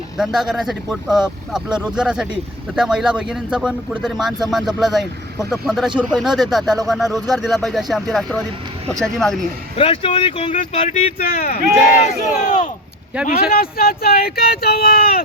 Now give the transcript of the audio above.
धंदा करण्यासाठी, पोट आपलं रोजगारासाठी, तर त्या महिला भगिनींचा पण कुठेतरी मान सन्मान जपला जाईल. फक्त 1500 रुपये न देता त्या लोकांना रोजगार दिला पाहिजे, अशी आमची राष्ट्रवादी पक्षाची मागणी आहे. राष्ट्रवादी काँग्रेस पार्टीचा या महाराष्ट्राचा एकच आवाज.